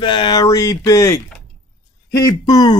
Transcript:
Very big. He boo.